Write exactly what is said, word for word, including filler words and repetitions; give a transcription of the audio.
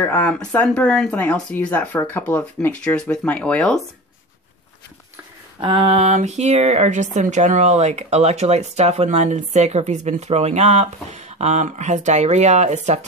Um, sunburns, and I also use that for a couple of mixtures with my oils. Um, here are just some general like electrolyte stuff when Landon's sick or if he's been throwing up, um, has diarrhea, is stuff.